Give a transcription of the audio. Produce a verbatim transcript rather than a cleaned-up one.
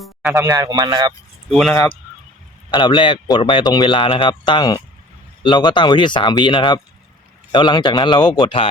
การทำงานของมันนะครับ ดูนะครับ อันดับแรกกดไปตรงเวลานะครับ ตั้ง เราก็ตั้งไว้ที่สามวินะครับ แล้วหลังจากนั้นเราก็กดถ่าย